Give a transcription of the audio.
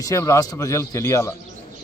విషయం రాష్ట్ర ప్రజలకు తెలియాల.